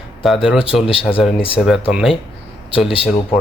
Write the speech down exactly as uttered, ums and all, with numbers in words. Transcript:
তাদেরও চল্লিশ হাজারের নিচে বেতন নেই, চল্লিশের উপর।